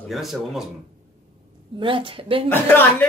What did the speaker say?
Yemezsek olmaz bunu. Murat ben Anne.